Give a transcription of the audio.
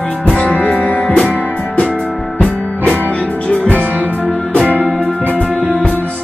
Winter, when Jersey.